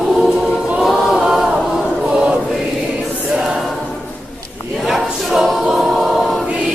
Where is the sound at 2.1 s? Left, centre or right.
Centre.